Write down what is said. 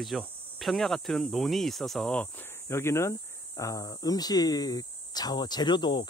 그죠? 평야 같은 논이 있어서 여기는 음식 자원 재료도.